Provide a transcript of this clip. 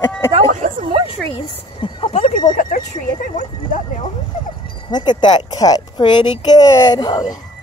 Now I'll cut some more trees. Help other people cut their tree. I kind of want to do that now. Look at that cut. Pretty good. Oh, yeah.